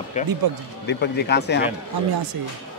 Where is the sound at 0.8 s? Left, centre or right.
Left.